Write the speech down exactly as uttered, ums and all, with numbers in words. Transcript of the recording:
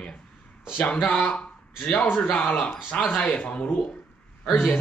西，想扎，只要是扎了，啥胎也防不住，而且。